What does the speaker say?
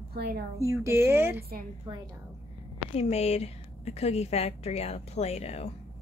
Play-Doh. You did? And Play-Doh. He made a cookie factory out of Play-Doh.